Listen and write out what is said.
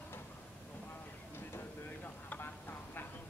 មកវានៅលើចុះអាបានចោលដាក់។